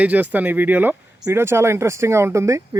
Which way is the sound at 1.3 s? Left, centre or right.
Right.